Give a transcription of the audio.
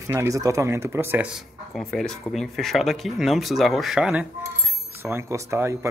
Finaliza totalmente o processo. Confere se ficou bem fechado aqui. Não precisa arrochar, né? Só encostar aí o